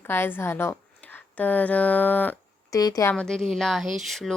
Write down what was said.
काय झालं, तर ते त्यामध्ये लिहिलं आहे. श्लोक.